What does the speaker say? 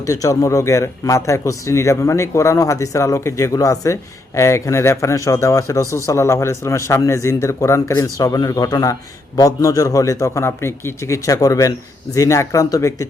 চর্মরোগের মাথায় খুচরি নিরাময়, মানে কোরআন ও হাদিসের আলোকে যেগুলো আছে এখানে রেফারেন্স সহ দেওয়া আছে। রসুল সাল্লাহ আলাইসাল্লামের সামনে জিনদের কোরআন কারিম শ্রবণের ঘটনা, বদনজর হলে তখন আপনি কি চিকিৎসা করবেন, জিনে আক্রান্ত ব্যক্তি।